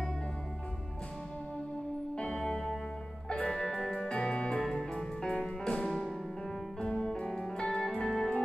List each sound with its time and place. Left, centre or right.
2.1 s music: centre
5.4 s music: centre
6.8 s music: centre